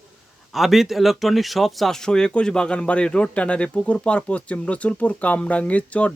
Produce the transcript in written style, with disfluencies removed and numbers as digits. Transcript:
Abid electronic shop, 421 Baganbari road, tannery Pukurpar, Paschim Rasulpur, Kamrangirchar.